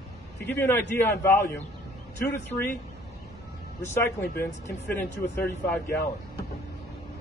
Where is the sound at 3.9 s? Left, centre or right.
Centre.